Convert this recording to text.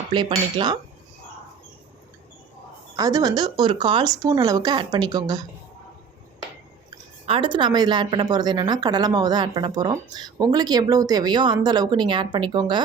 Apply பண்ணிக்கலாம். அது வந்து ஒரு 1/4 ஸ்பூன் அளவுக்கு ஆட் பண்ணிக்கோங்க. அடுத்து நாம் இதில் ஆட் பண்ண போகிறது என்னென்னா கடலை மாவு தான் ஆட் பண்ண போகிறோம். உங்களுக்கு எவ்வளோ தேவையோ அந்த அளவுக்கு நீங்கள் ஆட் பண்ணிக்கோங்க.